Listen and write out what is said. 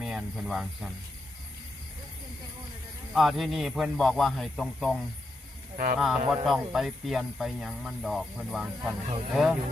ม่นเพิ่นวางซั่น ทีนี้เพิ่นบอกว่าให้ตรงๆ ครับ บ่ต้องไปเปลี่ยนไปหยังมันดอก เพิ่นวางซั่นเด้อ